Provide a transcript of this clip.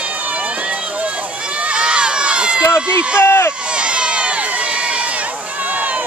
Let's go, defense!